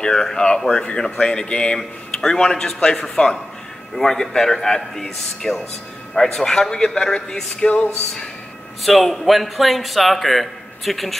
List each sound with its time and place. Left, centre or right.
0.0 s a man's voice: centre
7.6 s a sound: left
8.8 s a man's voice: centre